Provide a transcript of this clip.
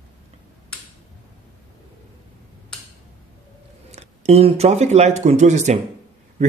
In traffic light control system, we